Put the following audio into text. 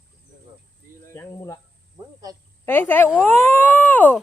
ยังมุละ เฮ้ยใส่โอ้